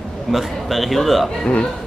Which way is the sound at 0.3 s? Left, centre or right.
Centre.